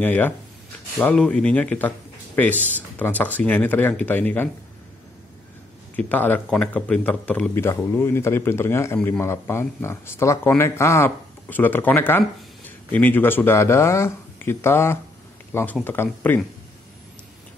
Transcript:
Ya. Lalu ininya kita paste transaksinya ini tadi yang kita ini kan. Kita ada connect ke printer terlebih dahulu. Ini tadi printernya M58. Nah, setelah connect, sudah terconnect kan? Ini juga sudah ada. Kita langsung tekan print.